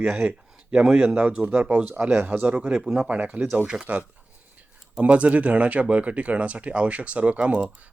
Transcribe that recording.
आहे. यामुळे यंदा जोरदार पाऊस आल्यास हजारो घरे पुन्हा पाण्याखाली जाऊ शकतात. अंबाझरी धरणाच्या बळकटीकरणासाठी आवश्यक सर्व कामं.